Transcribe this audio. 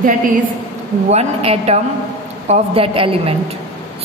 That is one atom of that element.